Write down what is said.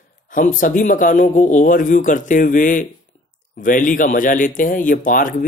हम सभी मकानों को ओवरव्यू करते हुए वैली का मजा लेते हैं। ये पार्क भी।